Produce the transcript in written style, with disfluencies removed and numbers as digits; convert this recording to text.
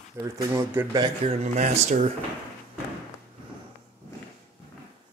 Everything looked good back here in the master.